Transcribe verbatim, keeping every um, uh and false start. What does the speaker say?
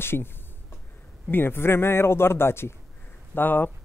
Mașini. Bine, pe vremea aia erau doar Dacii. Dar